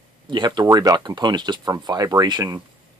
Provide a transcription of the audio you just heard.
You have to worry about components just from vibration.